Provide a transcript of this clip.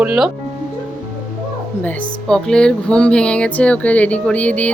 করলো। ব্যাস, পকলের ঘুম ভেঙে গেছে, ওকে রেডি করিয়ে দিয়ে।